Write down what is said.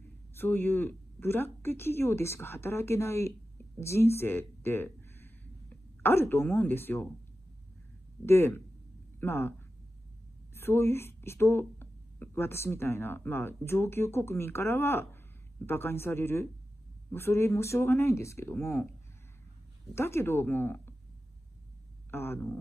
そういうブラック企業でしか働けない人生ってあると思うんですよ。で、まあ、そういう人、私みたいな、まあ、上級国民からは馬鹿にされる。それもしょうがないんですけども、だけども、